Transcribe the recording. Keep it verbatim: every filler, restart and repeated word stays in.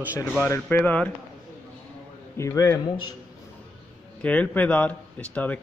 Observar el pedal y vemos que el pedal está de